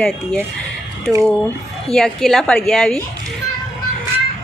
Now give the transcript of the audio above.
रहती है, तो ये अकेला पड़ गया अभी।